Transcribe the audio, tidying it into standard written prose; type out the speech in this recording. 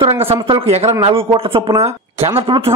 రంగ సంస్థలకు ఎకరం 4 కోట్ల చొప్పున కేంద్ర ప్రభుత్వ.